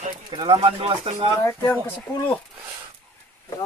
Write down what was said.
Kedalaman 2,5. Strike yang ke-10.